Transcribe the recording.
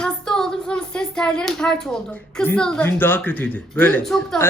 Hasta oldum, sonra ses tellerim pert oldu. Kısıldı. Dün daha kötüydü. Böyle. Dün çok daha.